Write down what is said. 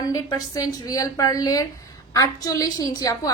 100% real পার্লের 48 ইঞ্চি আপু।